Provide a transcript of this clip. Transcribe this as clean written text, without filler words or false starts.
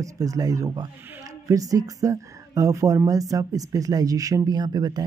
Specialise होगा। फिर 6 formal सब स्पेशलाइजेशन भी यहाँ पे बताया।